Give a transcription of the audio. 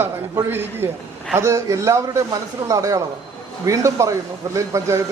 ഇപ്പോഴും ഇരിക്കുക. അത് എല്ലാവരുടെയും മനസ്സിലുള്ള അടയാളമാണ്. വീണ്ടും പറയുന്നു, കൊല്ലയിൽ പഞ്ചായത്ത്.